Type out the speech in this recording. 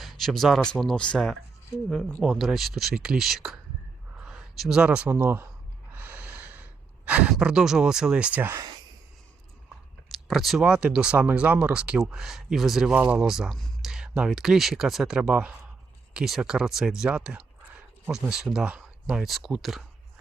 Щоб зараз воно все. О, до речі, тут ще й кліщик. Щоб зараз воно продовжувало це листя працювати до самих заморозків і визрівала лоза. Навіть кліщика це треба якийсь акарицид взяти. Можна сюди навіть скутер.